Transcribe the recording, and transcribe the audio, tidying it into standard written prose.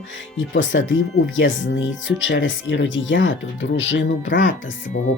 і посадив у в'язницю через Іродіяду, дружину брата свого.